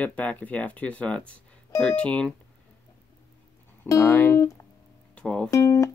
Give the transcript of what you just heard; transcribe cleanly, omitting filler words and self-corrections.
Get back if you have to, so that's 13, 9, 12.